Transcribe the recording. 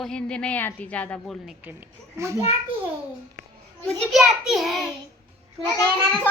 हिंदी नहीं आती ज़्यादा बोलने के लिए. मुझे आती है, मुझे भी आती है. तुला काय येणार?